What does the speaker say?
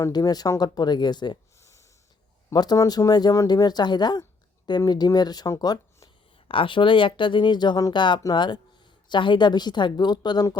ডিমের সংকট পড়ে গিয়েছে। বর্তমান সময়ে যেমন ডিমের চাহিদা, তেমনি ডিমের সংকট। আসলে একটা জিনিস যখনকার আপনার চাহিদা বেশি থাকবে, উৎপাদন।